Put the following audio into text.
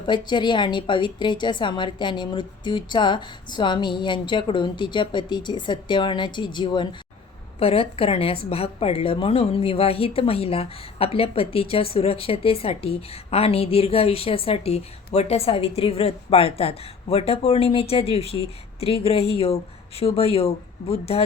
तपश्चर्या आणि पावित्र्याच्या सामर्थ्याने मृत्यूचा स्वामी यांच्याकडून तिच्या पतीचे सत्यवानाचे जीवन परत करण्यास भाग पाडलं. म्हणून विवाहित महिला आपल्या पतीच्या सुरक्षतेसाठी आणि दीर्घायुष्यासाठी वटसावित्री व्रत पाळतात. वटपौर्णिमेच्या दिवशी त्रिग्रही योग, शुभ योग, बुधा.